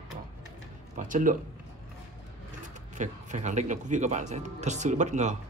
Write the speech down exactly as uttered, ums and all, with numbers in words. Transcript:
Đó. Và chất lượng phải, phải khẳng định là quý vị các bạn sẽ thật sự bất ngờ.